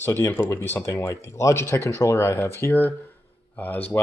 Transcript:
So DInput would be something like the Logitech controller I have here, as well.